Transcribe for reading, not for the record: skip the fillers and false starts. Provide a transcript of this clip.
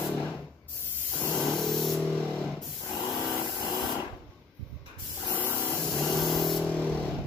(no speech)